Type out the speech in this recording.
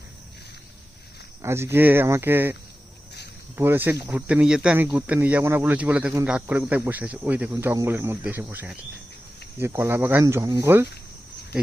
আজকে আমাকে বলেছে ঘুরতে নিয়ে যেতে, আমি ঘুরতে নিয়ে যাবো না বলেছি বলে দেখুন রাগ করে কোথায় বসে আছে। ওই দেখুন জঙ্গলের মধ্যে এসে বসে আছে, যে কলাবাগান জঙ্গল।